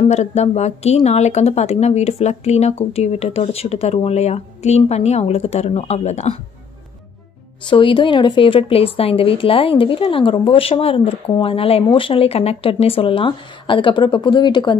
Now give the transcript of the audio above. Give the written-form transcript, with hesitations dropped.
கிளம்புறது தான் பாக்கி. நாளைக்கு வந்து பார்த்திங்கன்னா வீடு ஃபுல்லாக க்ளீனாக கூட்டி விட்டு தொடச்சி விட்டு தருவோம் இல்லையா, க்ளீன் பண்ணி அவங்களுக்கு தரணும், அவ்வளோதான். ஸோ இதுவும் என்னோடய ஃபேவரட் பிளேஸ் தான் இந்த வீட்டில். இந்த வீட்டில் நாங்கள் ரொம்ப வருஷமாக இருந்திருக்கோம், அதனால் எமோஷ்னலி கனெக்டட்னே சொல்லலாம். அதுக்கப்புறம் இப்போ புது வீட்டுக்கு வந்து.